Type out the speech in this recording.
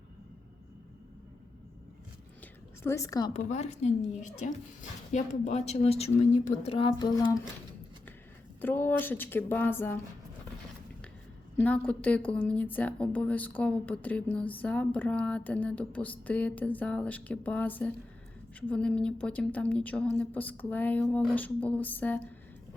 Слизька поверхня нігтя. Я побачила, що мені потрапила трошечки база на кутикулу. Мені це обов'язково потрібно забрати, не допустити залишки бази, щоб вони мені потім там нічого не посклеювали, щоб було все.